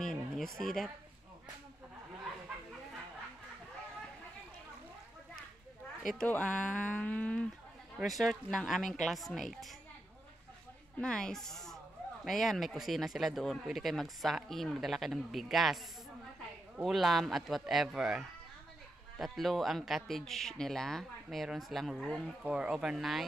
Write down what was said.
You see that? Ito ang resort ng aming classmate. Nice. Ayan, may kusina sila doon. Pwede kayo magsaing, magdala kayo ng bigas, ulam, at whatever. Tatlo ang cottage nila. Meron silang room for overnight.